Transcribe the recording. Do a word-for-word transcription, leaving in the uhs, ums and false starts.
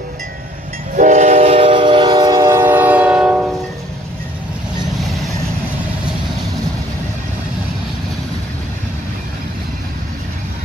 (no speech)